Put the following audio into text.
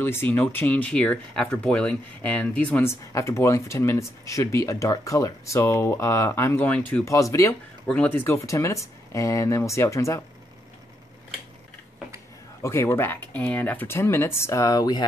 See no change here after boiling, and these ones after boiling for 10 minutes should be a dark color. So I'm going to pause the video. We're going to let these go for 10 minutes, and then we'll see how it turns out. Okay, we're back, and after 10 minutes, we